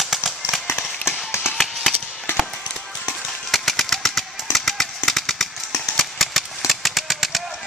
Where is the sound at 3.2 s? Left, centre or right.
Centre.